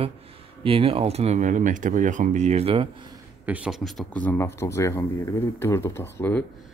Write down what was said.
Yeni 6 nömrəli məktəbə yaxın bir yerdə, 569 nömrə avtobusa yaxın bir yerdə belə bir 4 otaqlı.